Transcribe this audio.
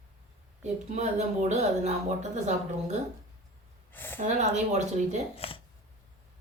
எப்பவுமே அதுதான் போடு, அது நான் போட்டதை சாப்பிட்ருவாங்க. அதனால் அதையும் போட சொல்லிட்டேன்.